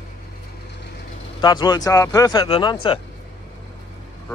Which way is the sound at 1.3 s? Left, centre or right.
Centre.